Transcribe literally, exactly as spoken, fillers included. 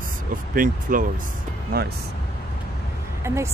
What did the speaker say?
Of pink flowers. Nice. And they